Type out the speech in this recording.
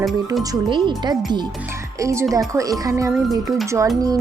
বেটুর ঝোলেই এটা দিই। এই যে দেখো, এখানে আমি বেটুর জল নিয়ে।